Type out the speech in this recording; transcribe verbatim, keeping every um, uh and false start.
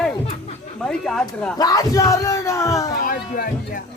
Mic ஆட்டுறா. பாட்டு வரலடா.